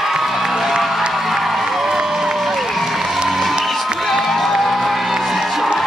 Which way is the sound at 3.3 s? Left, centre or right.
Centre.